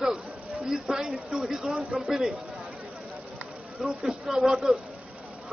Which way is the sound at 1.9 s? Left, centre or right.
Centre.